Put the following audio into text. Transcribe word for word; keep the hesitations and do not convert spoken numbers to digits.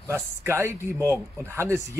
Was Sky du Mont und Hannes.